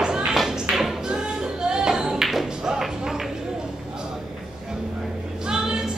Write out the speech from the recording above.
Times I learned to love? How many